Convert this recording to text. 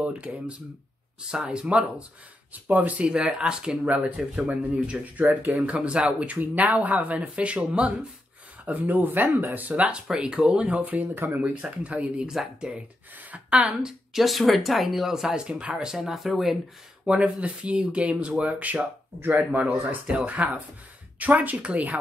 Games size models. So obviously they're asking relative to when the new Judge Dredd game comes out, which we now have an official month of November, so that's pretty cool, and hopefully in the coming weeks I can tell you the exact date. And just for a tiny little size comparison, I threw in one of the few Games Workshop Dredd models I still have. Tragically,